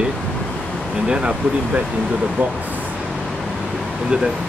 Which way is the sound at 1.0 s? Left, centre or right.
Centre.